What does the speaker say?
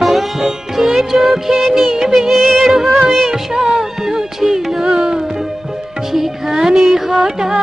যে চোখে নিবিড় হয়ে স্বপ্ন ছিল, সেখানে হঠাৎ।